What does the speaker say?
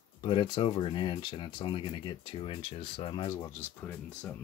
But it's over an inch and it's only going to get 2 inches, so I might as well just put it in something